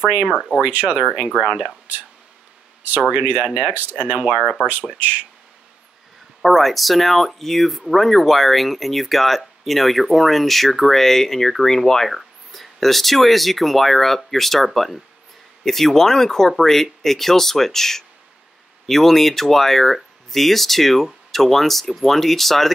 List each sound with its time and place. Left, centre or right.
0.6 s speech: right
1.0 s speech: right
3.1 s speech: right
4.2 s speech: right
4.9 s speech: right
6.4 s speech: centre